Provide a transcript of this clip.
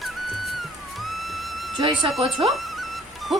જોઈ શકો છો, ખૂબ.